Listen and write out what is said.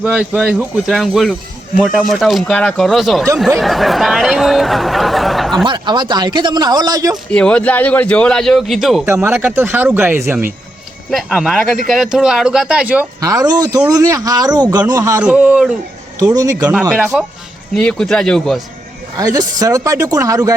બસ બસ, હું કૂતરાના ગોલ મોટા મોટા ઉંકારા કરો છો? ચમ ભાઈ? તાણી હું. અમાર અવાજ આવે કે તમને આવો લાગ્યો? એવો જ લાગ્યો, કોઈ જેવો લાગ્યો એવું કીધું. તમારા કરતા સારું ગાય છે અમે. એટલે અમારા કરતી કદાચ થોડું આડું ગાતા હશો. સારું થોડું નહીં, સારું ઘણું સારું. થોડું. થોડું નહીં, ઘણું. માપે રાખો ને, એ કૂતરા જેવું ગોસ. આ તો શરત પાટ્યો, કોણ સારું ગાય?